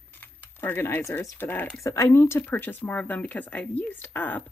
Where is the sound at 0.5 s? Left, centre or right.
Left.